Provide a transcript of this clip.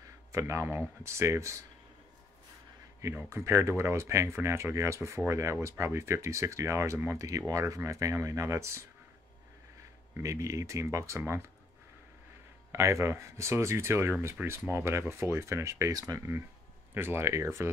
Phenomenal. It saves, you know, compared to what I was paying for natural gas before, that was probably $50, $60 a month to heat water for my family. Now that's maybe 18 bucks a month. So this utility room is pretty small, but I have a fully finished basement and there's a lot of air for